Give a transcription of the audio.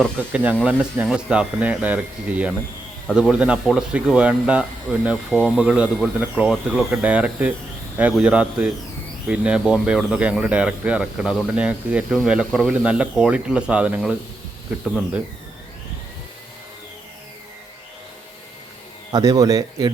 വർക്കൊക്കെ ഞങ്ങൾ തന്നെ ഞങ്ങൾ സ്റ്റാഫിനെ ഡയറക്റ്റ് ചെയ്യുകയാണ്. അതുപോലെ തന്നെ അപ്പോളസ്ട്രിക്ക് വേണ്ട പിന്നെ ഫോമുകൾ, അതുപോലെ തന്നെ ക്ലോത്തുകളൊക്കെ ഡയറക്റ്റ് ഗുജറാത്ത്, പിന്നെ ബോംബെ അവിടെ നിന്നൊക്കെ ഞങ്ങൾ ഡയറക്റ്റ് ഇറക്കണം. അതുകൊണ്ട് തന്നെ ഞങ്ങൾക്ക് ഏറ്റവും വിലക്കുറവിൽ നല്ല ക്വാളിറ്റിയുള്ള സാധനങ്ങൾ കിട്ടുന്നുണ്ട്. അതേപോലെ.